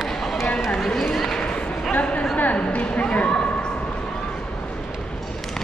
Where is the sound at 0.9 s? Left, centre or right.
Centre.